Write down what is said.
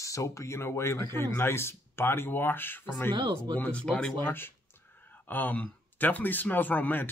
Soapy in a way, like a nice body wash from a woman's body wash. Definitely smells romantic.